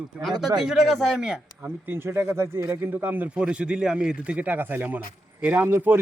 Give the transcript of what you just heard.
আমি তো 300 টাকা চাই মিয়া। আমি 300 টাকা চাইছি, এরা কিন্তু আপনার পরিচয় দিলে আমি এদের থেকে টাকা চাইলাম না, এরা আপনার।